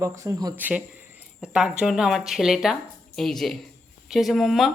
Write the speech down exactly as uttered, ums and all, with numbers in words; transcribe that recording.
Boxing হচ্ছে, তার জন্য আমার ছেলেটা এই যে, কী হয়েছে মাম্মা?